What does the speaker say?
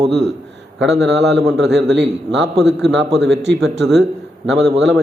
போது கடந்த நாடாளுமன்ற தேர்தலில் 40க்கு 40 வெற்றி பெற்றது நமது முதலமைச்சர்.